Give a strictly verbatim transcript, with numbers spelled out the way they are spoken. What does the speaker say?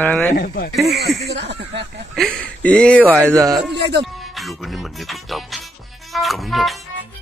ये भाई साहब। लोगों ने मन्ने कुत्ता बोला, कमीना बोला।